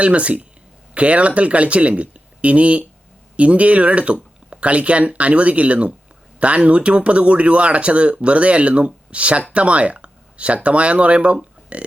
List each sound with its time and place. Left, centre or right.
0.0 s speech: right